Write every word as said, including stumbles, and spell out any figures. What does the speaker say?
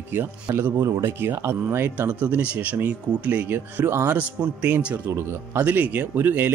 നല്ലതുപോലെ ഉടയ്ക്കുക. നന്നായി തണുത്തതിന് ശേഷം ഈ കൂട്ടിലേക്ക് ഒരു ആറ് സ്പൂൺ തേൻ ചേർത്ത് കൊടുക്കുക. അതിലേക്ക് ഒരു ഏല